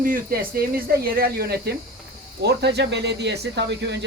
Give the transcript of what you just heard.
Büyük desteğimiz de yerel yönetim. Ortaca Belediyesi tabii ki önce.